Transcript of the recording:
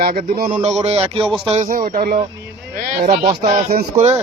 আগের দিনও নুরনগরে একই অবস্থা হয়েছে, ওইটা হলো এরা বস্তা চেঞ্জ করে।